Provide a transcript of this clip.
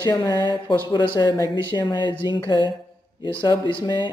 है, फॉस्फोरस है, मैग्नीशियम है, जिंक है, ये सब इसमें।